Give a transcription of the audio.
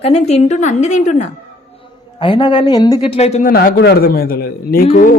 కానీ నేను తింటున్నా, అన్ని తింటున్నా. అయినా కానీ ఎందుకు ఇట్లా అవుతుందో నాకు కూడా అర్థమవుతలేదు. నీకు.